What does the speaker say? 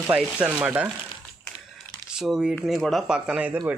Pipes అనమాట. So వీటిని కూడా పక్కన అయితే.